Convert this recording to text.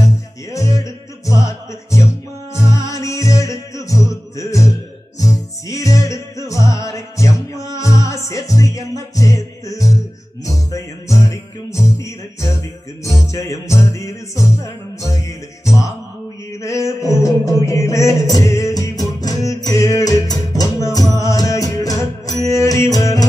ஏறெடுத்து பார்த்து எம்மா நீரெடுத்து பூத்து சீரெடுத்து வாரே எம்மா சேர்த்து என்ன சேர்த்து முத்தையன் மணிக்கும் முத்திர கவிக்கு நிச்சயம் பதில் சொல்லணும் மயிலு மாங்குயிலே பூங்குயிலே சேதி ஒன்று கேடு ஒன்னமான இட தேடி வரும்.